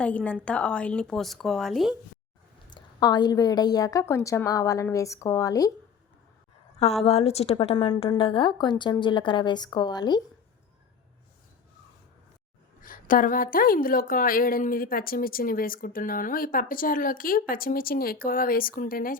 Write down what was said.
తగినంత ఆయిల్ని పోసుకోవాలి. ఆయిల్ వేడయ్యాక కొంచెం ఆవాలను వేసుకోవాలి. ఆవాలు చిటపటమంటుండగా కొంచెం జీలకర్ర వేసుకోవాలి. తర్వాత ఇందులో ఒక 7-8 పచ్చిమిర్చిని వేసుకుంటున్నాను. ఈ పప్పుచారులోకి పచ్చిమిర్చిని ఎక్కువగా వేసుకుంటేనే